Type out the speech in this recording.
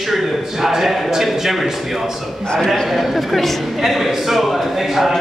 Sure to tip generously also. Of course. Anyway, so thanks for.